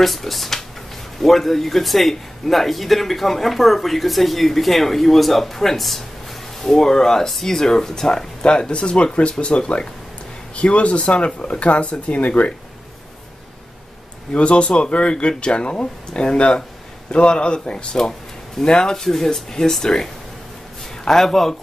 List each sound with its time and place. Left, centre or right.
0.0 s a man's voice: centre
6.6 s speech: centre
8.5 s speech: left
14.3 s speech: left
18.9 s speech: centre